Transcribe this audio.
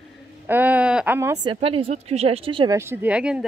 Ah mince, il n'y a pas les autres que j'ai acheté. J'avais acheté des Häagen-Dazs.